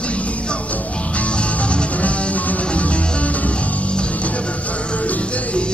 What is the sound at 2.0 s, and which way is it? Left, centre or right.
Music, left.